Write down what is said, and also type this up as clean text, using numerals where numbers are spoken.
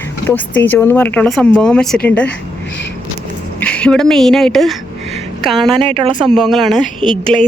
പൊസ്തീജോ എന്ന് പറഞ്ഞിട്ടുള്ള സംഭവം വെച്ചിട്ടുണ്ട്. ഇവിടെ മെയിനായിട്ട് കാണാനായിട്ടുള്ള സംഭവങ്ങളാണ്.